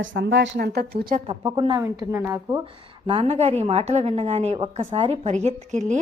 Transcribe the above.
సంభాషణ అంతా తూచా తప్పకుండా వింటున్న నాకు నాన్నగారి ఈ మాటలు వినగానే ఒక్కసారి పరిగెత్తుకెళ్ళి.